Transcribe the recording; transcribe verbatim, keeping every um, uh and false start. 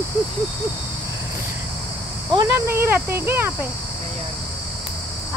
Owner नहीं रहते हैं क्या यहाँ पे? नहीं यार।